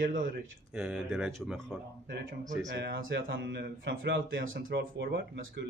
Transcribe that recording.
Izquierda o derecha? Derecho mejor. Derecho mejor. Sí. Han säger att han framförallt är en central forward, men skulle